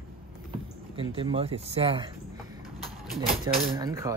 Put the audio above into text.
Kinh tới mớ thịt xa để cho ánh khỏi.